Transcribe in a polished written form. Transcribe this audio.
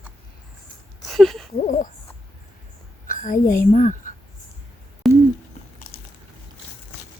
โอ้ ขาใหญ่มาก